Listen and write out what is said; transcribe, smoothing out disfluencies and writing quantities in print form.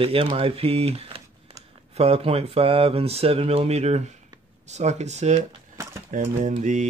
The MIP 5.5 and 7 millimeter socket set, and then the